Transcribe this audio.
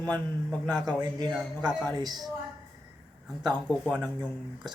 Man magnakaw, hindi na makakaalis ang taong kukuha ng iyong.